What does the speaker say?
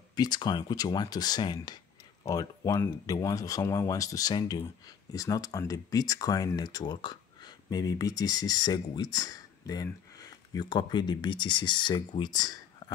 Bitcoin which you want to send, or the one someone wants to send you, is not on the Bitcoin network, maybe BTCSegwit, then you copy the BTCSegwit